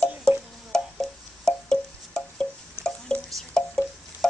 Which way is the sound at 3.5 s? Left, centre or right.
Centre.